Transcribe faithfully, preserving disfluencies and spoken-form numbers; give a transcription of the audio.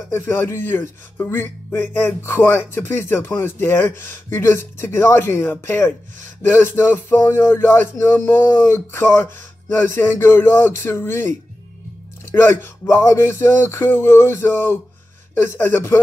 A few hundred years, but we, we ain't quite to piece upon us there. We just technology and paired. There's no phone, no lights, no more car, no single luxury. Like Robinson Crusoe is as a